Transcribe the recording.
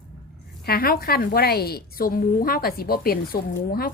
ถ้าเฮาคั่นบ่ได้ส้มหมูเฮาก็สิบ่เป็นส้มหมูเฮา